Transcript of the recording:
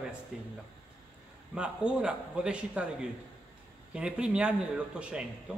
A stella. Ma ora vorrei citare Goethe, che nei primi anni dell'Ottocento